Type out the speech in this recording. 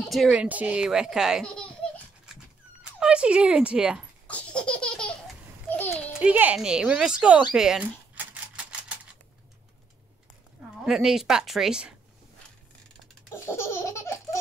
Doing to you, Echo? What's he doing to you? Is he getting you with a scorpion that needs batteries?